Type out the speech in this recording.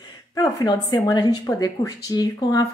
Para o final de semana a gente poder curtir com a